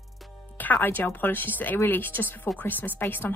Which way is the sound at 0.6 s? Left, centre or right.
Left.